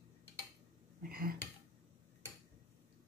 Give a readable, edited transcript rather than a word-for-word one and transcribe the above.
นะคะ